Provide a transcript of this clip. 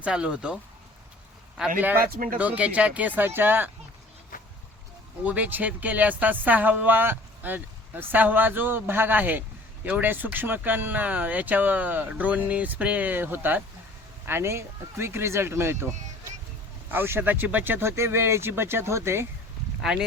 चालू होतो. आपल्या 5 मिनिटात डोक्याच्या केसाच्या उभे छेद केले असता सहावा जो भाग आहे, एवढे सूक्ष्म कण याच्यावर ड्रोननी स्प्रे होतात आणि क्विक रिझल्ट मिळतो. औषधाची बचत होते, वेळेची बचत होते आणि.